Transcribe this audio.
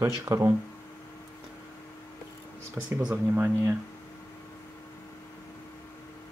.ru. Спасибо за внимание.